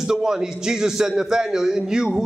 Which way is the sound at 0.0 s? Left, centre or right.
Centre.